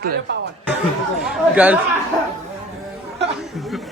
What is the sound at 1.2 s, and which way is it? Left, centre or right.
Chatter, centre.